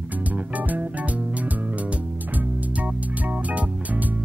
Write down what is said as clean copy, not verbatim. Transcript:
(no speech)